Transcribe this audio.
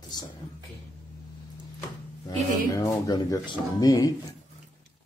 The same. Oke. And now we're going to get some meat.